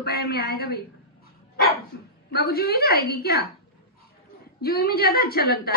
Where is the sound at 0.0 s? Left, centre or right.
Left.